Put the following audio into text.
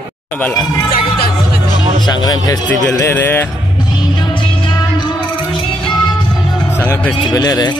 Bala. Sangreng festival le re. Sangreng festival le re.